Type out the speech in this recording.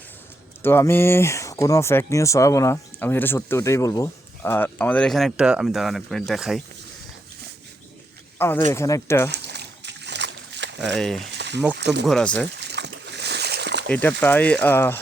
তো আমি কোনো ফেক নিউজ ছড়াবো না, আমি যেটা সত্যি ওটাই বলবো। আর আমাদের এখানে একটা, আমি দাঁড়ান এক মিনিট দেখাই। আমাদের এখানে একটা এই মক্তব ঘর আছে। এটা প্রায়